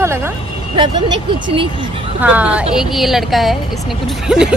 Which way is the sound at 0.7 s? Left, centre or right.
Centre.